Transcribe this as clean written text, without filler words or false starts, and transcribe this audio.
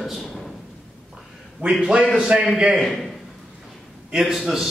We play the same game. It's the